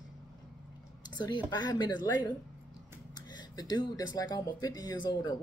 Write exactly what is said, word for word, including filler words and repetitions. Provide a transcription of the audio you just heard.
So then five minutes later, the dude that's like almost fifty years old and